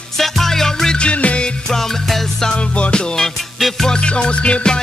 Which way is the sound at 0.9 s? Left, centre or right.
Left.